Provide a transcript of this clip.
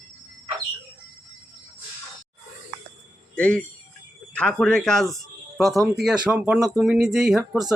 এই ঠাকুরের কাজ প্রথম থেকে সম্পন্ন তুমি নিজেই হেল্প করছো।